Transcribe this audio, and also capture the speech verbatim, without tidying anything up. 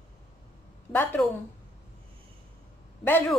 Bathroom. Bedroom.